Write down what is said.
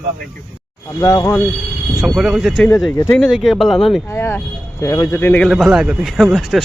আমরা এখন শঙ্করে কইছে ট্রেনে যাই গিয়া, ট্রেনে যাই গিয়া বালা না নি? কইছে ট্রেনে গেলে বালা, গতিকে আমরা।